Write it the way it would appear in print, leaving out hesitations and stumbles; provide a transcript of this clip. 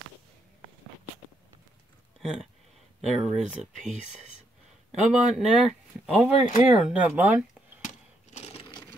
There is the pieces. Come on there. Over here, Nutbot.